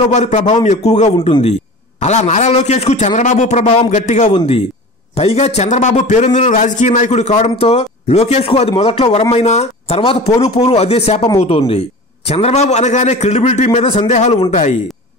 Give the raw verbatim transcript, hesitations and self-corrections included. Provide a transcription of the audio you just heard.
వారి ప్రభావం ఎక్కువగా ఉంటుంది. అలా నారా లోకేష్ కు చంద్రబాబు ప్రభావం గట్టిగా ఉంది. పైగా చంద్రబాబు పేరొందిన రాజకీయ నాయకుడు కావడంతో లోకేష్ కు అది మొదట్లో వరమైనా తర్వాత పోను పోను అదే శాపం అవుతోంది. చంద్రబాబు అనగానే క్రెడిబిలిటీ మీద సందేహాలు ఉంటాయి.